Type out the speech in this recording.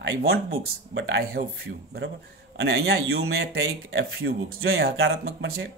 I want books, but I have few, બરાબર? અને અહીંયા "You may take a few books." જો અહીંયા હકારાત્મક પણ છે.